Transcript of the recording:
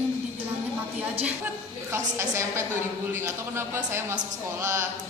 Dibilangnya mati aja. Pas SMP tuh dibully, nggak tahu kenapa saya masuk sekolah.